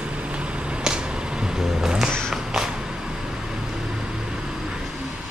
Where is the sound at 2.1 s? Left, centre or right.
Centre.